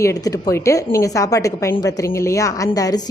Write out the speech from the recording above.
எடுத்துகிட்டு போயிட்டு நீங்கள் சாப்பாட்டுக்கு பயன்படுத்துகிறீங்க இல்லையா, அந்த அரிசி.